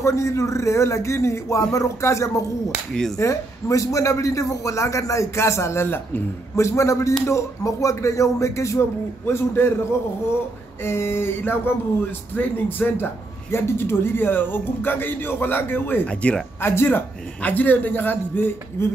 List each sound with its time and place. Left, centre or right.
0.0 s a man's voice: left
10.8 s a man's voice: left
16.1 s speech: centre
16.6 s a man's voice: left